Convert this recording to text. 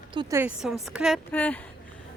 Tutaj są sklepy.